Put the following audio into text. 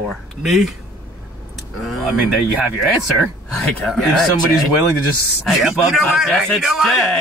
Me. I mean, there you have your answer. If somebody's willing to just step up, I guess it's Jay.